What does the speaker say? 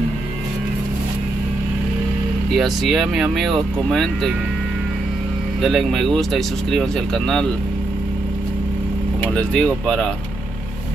Y así es, mis amigos, comenten, denle me gusta y suscríbanse al canal. Como les digo, para